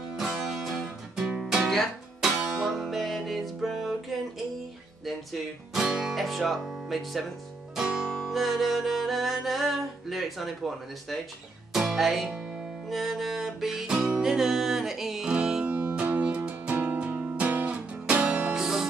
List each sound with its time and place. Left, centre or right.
0.2 s music: centre
5.7 s guitar: centre
7.7 s music: centre